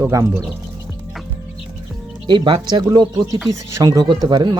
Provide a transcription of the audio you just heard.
Gumboro. এই বাচ্চাগুলো প্রতি পিস সংগ্রহ করতে পারেন।